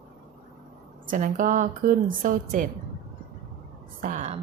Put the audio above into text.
จากนั้นก็ขึ้นโซ่7 3